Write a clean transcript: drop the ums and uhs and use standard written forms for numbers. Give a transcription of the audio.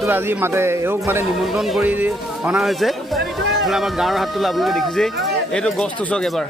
আজি মাতে এওঁক মানে নিমন্ত্ৰণ কৰি অনা হৈছে। এইফালে আমাৰ গাঁৱৰ হাতটো আপোনালোকে দেখিছেই। এইটো গছটো চাওক এবাৰ।